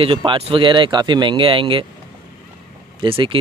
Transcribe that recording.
जो पार्ट्स वगैरह है काफ़ी महंगे आएंगे, जैसे कि।